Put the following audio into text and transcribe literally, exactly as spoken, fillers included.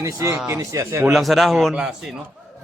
Kini siya, kini siya, sir. Kulang sa dahon. Klase, no?